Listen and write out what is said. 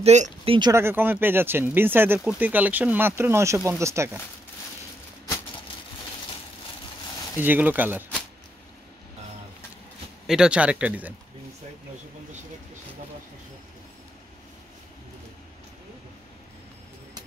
300 টাকা কমে পেয়ে যাচ্ছেন বিন সাইদের কুর্তির কালেকশন মাত্র 950 টাকা। এই যেগুলো কালার, এটা হচ্ছে আরেকটা ডিজাইন।